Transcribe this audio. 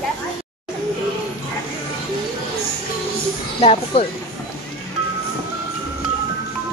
Dah pukul.